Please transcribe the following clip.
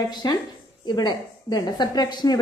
ഇവിടെ ഇതുണ്ട്, സബ്ട്രാക്ഷൻ.